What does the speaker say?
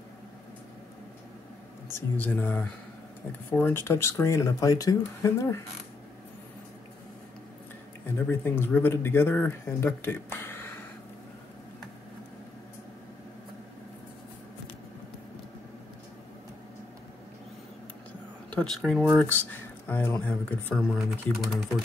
It's using a 4-inch touchscreen and a Pi 2 in there. And everything's riveted together and duct tape. So, touchscreen works. I don't have a good firmware on the keyboard, unfortunately.